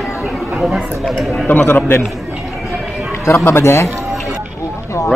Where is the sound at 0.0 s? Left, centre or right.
Centre.